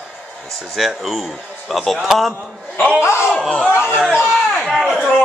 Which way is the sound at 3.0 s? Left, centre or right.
Left.